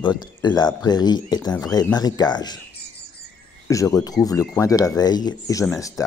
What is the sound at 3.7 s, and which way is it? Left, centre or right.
Speech, centre.